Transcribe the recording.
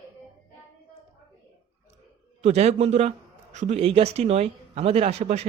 তো যাই হোক বন্ধুরা, শুধু এই গাছটি নয়, আমাদের আশেপাশে।